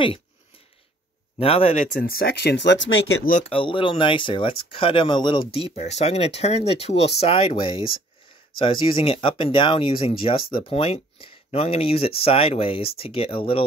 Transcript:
Okay, now that it's in sections, let's make it look a little nicer. Let's cut them a little deeper. So I'm going to turn the tool sideways. So I was using it up and down using just the point. Now I'm going to use it sideways to get a little